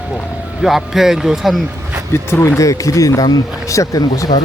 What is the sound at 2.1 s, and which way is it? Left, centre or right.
Speech, left.